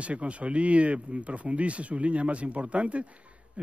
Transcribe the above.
Se consolide, profundice sus líneas más importantes.